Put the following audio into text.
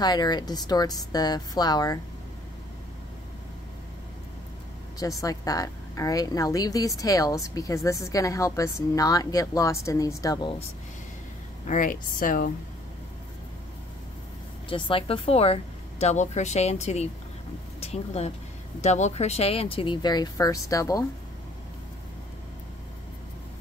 Tighter, it distorts the flower. Just like that. All right, now leave these tails because this is going to help us not get lost in these doubles. All right, so just like before, double crochet into the, I'm tangled up, double crochet into the very first double.